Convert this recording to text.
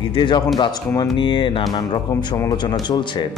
ঈদে যখন রাজকুমার নিয়ে নানান রকম সমালোচনা চলছে,